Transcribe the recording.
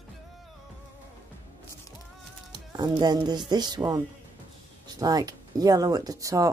And then there's this one. It's like yellow at the top.